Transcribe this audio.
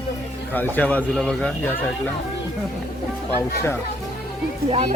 खालच्या बाजूला बघा, या साईडला पावशा.